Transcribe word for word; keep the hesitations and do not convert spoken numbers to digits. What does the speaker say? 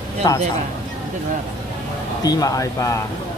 大肠，猪嘛爱吧。